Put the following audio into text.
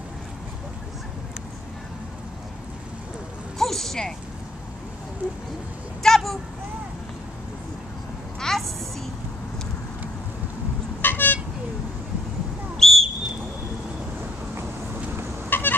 Couché. Debout. Assis.